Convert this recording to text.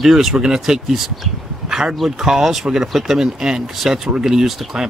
Do is we're going to take these hardwood cauls, we're going to put them in end, because that's what we're going to use to clamp.